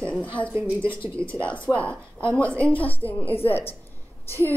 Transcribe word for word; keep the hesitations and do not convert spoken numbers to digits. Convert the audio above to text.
Has been redistributed elsewhere. And what's interesting is that two